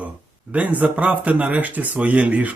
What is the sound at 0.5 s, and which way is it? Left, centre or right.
Speech, right.